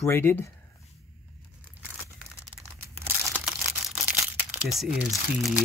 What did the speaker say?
Braided. This is the